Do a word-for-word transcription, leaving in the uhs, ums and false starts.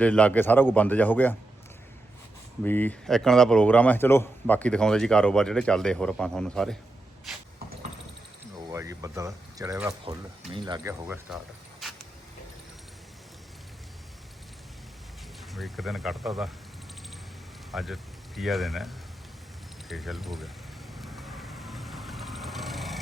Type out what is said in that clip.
ਲੱਗ ਕੇ ਸਾਰਾ ਕੁਝ ਬੰਦ ਜਾ ਹੋ ਗਿਆ। ਵੀ ਇੱਕਣ ਦਾ ਪ੍ਰੋਗਰਾਮ ਹੈ। ਚਲੋ ਬਾਕੀ ਦਿਖਾਉਂਦੇ ਜੀ ਕਾਰੋਬਾਰ ਜਿਹੜੇ ਚੱਲਦੇ ਹੋਰ ਆਪਾਂ ਤੁਹਾਨੂੰ ਸਾਰੇ। ਉਹ ਆ ਜੀ ਬੱਦਲ ਚੜਿਆ ਵਾ ਫੁੱਲ, ਮੀਂਹ ਲੱਗ ਗਿਆ, ਹੋ ਗਿਆ ਸਟਾਰਟ। ਵੀ ਇੱਕ ਦਿਨ ਕੱਢਤਾ ਤਾ, ਅੱਜ ਤੀਆ ਦਿਨ ਹੈ, ਫੇਰ ਚੱਲ ਹੋ ਗਿਆ।